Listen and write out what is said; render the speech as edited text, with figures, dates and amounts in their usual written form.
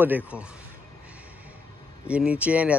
देखो ये नीचे है।